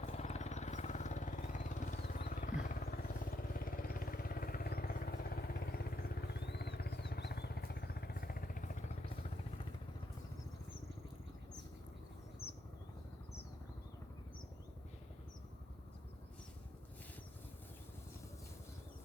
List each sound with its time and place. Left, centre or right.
0.0 s vehicle: left